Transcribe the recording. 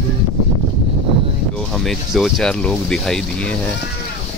तो हमें दो चार लोग दिखाई दिए हैं।